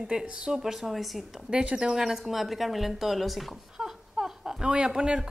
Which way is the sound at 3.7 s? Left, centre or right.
Centre.